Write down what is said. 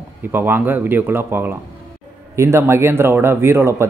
இப்போ வாங்க வீடியோக்குள்ளே போகலாம். இந்த மகேந்திராவோட வீரோலை பற்றி.